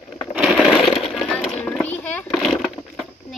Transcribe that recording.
बनाना ज़रूरी है।